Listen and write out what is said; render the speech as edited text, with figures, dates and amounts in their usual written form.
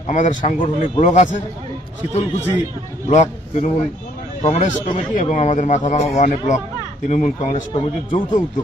আমাদের সাংগঠনিক ব্লক আছে, শীতলকুচি ব্লক তৃণমূল কংগ্রেস কমিটি এবং আমাদের মাথাভাঙা 1 ব্লক তৃণমূল কংগ্রেস কমিটির যৌথ উদ্যোগ।